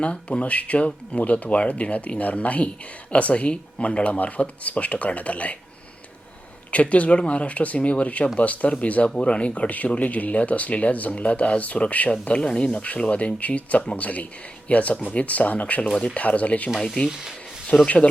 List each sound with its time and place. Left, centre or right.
0.0 s speech: left
6.7 s speech: left
16.8 s speech: centre
17.1 s speech: centre
17.8 s speech: left